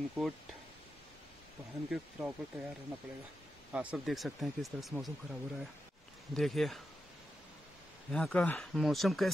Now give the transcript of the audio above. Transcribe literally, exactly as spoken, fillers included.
Coat पहन के proper तैयार रहना पड़ेगा। आप सब देख सकते हैं किस तरह से मौसम ख़राब हो रहा है। देखिए यहाँ का मौसम कैसा।